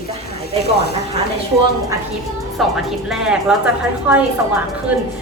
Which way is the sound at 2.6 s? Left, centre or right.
Centre.